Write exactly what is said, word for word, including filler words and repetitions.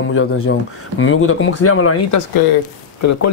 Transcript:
Mucha atención. A mí me gusta, ¿cómo que se llaman las vainitas que, que le cortan?